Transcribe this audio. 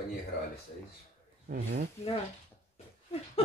Они игрались, видишь? Угу. Да.